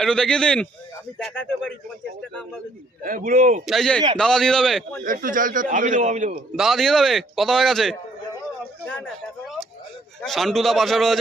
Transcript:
একটু দেখিয়ে দিন। এই যে দাদা দিয়ে দেবে, একটু জালটা আমি দেবো, আমি দেবো। দাদা দিয়ে দেবে, কথা হয়ে গেছে। শান্টুদা পাশে রয়েছে।